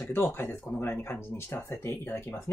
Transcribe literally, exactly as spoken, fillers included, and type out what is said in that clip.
けど、解説このぐらいに感じにさせていただきますね。